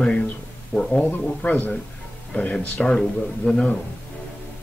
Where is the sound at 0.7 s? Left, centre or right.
Centre.